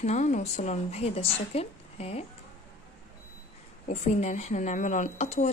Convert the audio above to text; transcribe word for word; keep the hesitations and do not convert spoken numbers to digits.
نوصلهم بهيدا الشكل هيك، وفينا نحن نعملهم أطول.